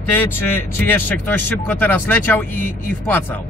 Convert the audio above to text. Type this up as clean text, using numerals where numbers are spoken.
Ty czy jeszcze ktoś szybko teraz leciał i wpłacał.